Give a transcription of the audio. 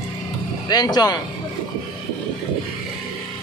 Rencong.